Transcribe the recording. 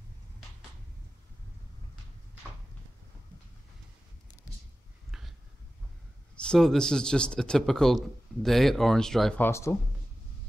So this is just a typical day at Orange Drive Hostel.